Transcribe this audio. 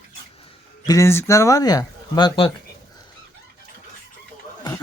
Bilezikler var ya. Bak bak.